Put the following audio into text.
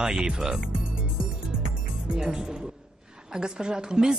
Ms.